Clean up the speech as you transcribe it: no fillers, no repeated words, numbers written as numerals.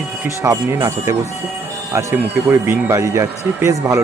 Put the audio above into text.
দুটি সাপ নিয়ে নাচাতে বসেছে, আর সে মুখে করে বিন বাজিয়ে যাচ্ছে। বেশ ভালো।